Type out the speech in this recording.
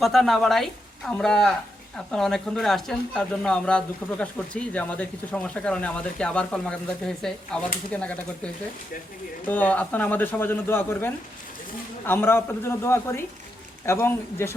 কথা না বাড়াই, আমরা আপনারা অনেকক্ষণ ধরে আসছেন, তার জন্য আমরা দুঃখ প্রকাশ করছি যে আমাদের কিছু সমস্যার কারণে আমাদেরকে আবার কলমাকান্দা যেতে হয়েছে, আবার কিছু কেনাকাটা করতে হয়েছে। তো আপনারা আমাদের সবার জন্য দোয়া করবেন, আমরাও আপনাদের জন্য দোয়া করি। এবং যে